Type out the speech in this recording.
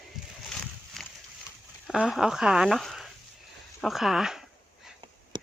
เอาขาเนาะ เอาขา